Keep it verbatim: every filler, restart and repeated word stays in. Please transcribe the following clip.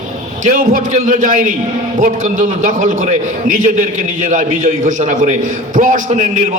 কেউ ভোট কেন্দ্রে যায়নি, ভোট কেন্দ্র দখল করে নিজেদেরকে নিজেরা বিজয়ী ঘোষণা করে প্রহসনের নির্বাচন।